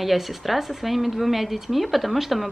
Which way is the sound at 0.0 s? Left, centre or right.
Centre.